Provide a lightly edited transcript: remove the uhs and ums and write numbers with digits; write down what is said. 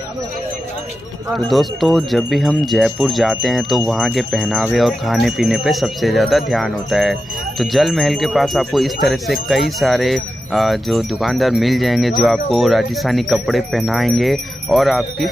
तो दोस्तों जब भी हम जयपुर जाते हैं तो वहाँ के पहनावे और खाने पीने पे सबसे ज़्यादा ध्यान होता है। तो जल महल के पास आपको इस तरह से कई सारे जो दुकानदार मिल जाएंगे जो आपको राजस्थानी कपड़े पहनाएंगे और आपकी।